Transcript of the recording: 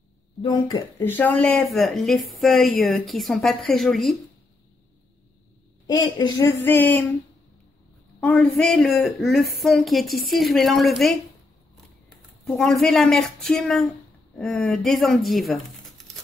Donc, j'enlève les feuilles qui sont pas très jolies. Et je vais enlever le fond qui est ici. Je vais l'enlever pour enlever l'amertume des endives.